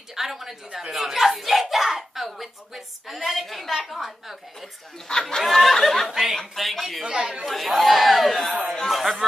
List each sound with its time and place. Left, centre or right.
0.1 s a woman's voice: centre
5.0 s speech: left
5.6 s speech: centre
7.1 s speech: right
7.4 s speech: centre